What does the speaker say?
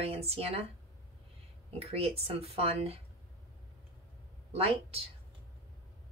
And sienna and create some fun light.